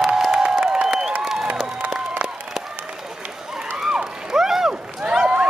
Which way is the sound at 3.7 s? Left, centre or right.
Centre.